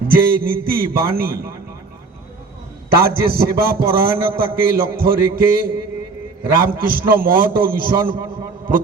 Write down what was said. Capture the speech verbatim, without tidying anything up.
যে নীতি বাণী, তার যে সেবা পরায়ণতাকে লক্ষ্য রেখে রামকৃষ্ণ মঠ ও মিশন।